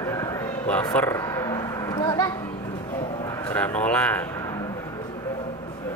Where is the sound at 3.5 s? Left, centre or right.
Centre.